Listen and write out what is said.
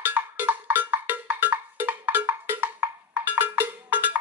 (no speech)